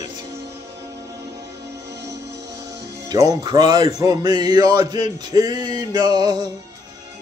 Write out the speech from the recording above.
Don't cry for me, Argentina.